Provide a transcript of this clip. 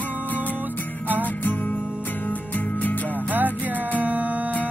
Aku bahagia.